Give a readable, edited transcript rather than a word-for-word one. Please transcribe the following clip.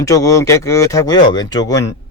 왼쪽은 깨끗하고요. 왼쪽은